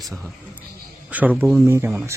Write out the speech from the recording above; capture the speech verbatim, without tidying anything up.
সাহা। স্বরূপবাবুর মেয়ে কেমন আছে?